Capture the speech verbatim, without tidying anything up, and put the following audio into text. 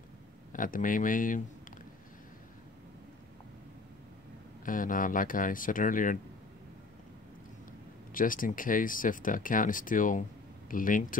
At the main menu, and uh, like I said earlier, just in case if the account is still linked to